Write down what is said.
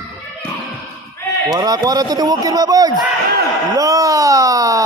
Kwara, kwara to the walking, mga birds. La!